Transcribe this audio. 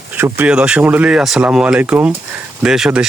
সুপ্রিয় দর্শক মণ্ডলী, আসসালামু আলাইকুম। দেশ ও দেশ।